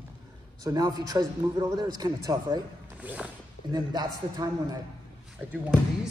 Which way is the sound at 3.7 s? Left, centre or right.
Centre.